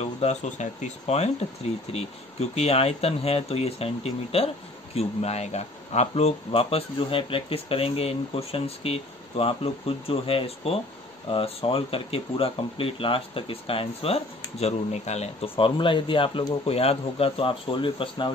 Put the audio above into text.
1437.33, क्योंकि ये आयतन है तो ये सेंटीमीटर क्यूब में आएगा। आप लोग वापस जो है प्रैक्टिस करेंगे इन क्वेश्चंस की, तो आप लोग खुद जो है इसको सॉल्व करके पूरा कंप्लीट लास्ट तक इसका आंसर जरूर निकालें। तो फॉर्मूला यदि आप लोगों को याद होगा तो आप 16वीं प्रश्नावली।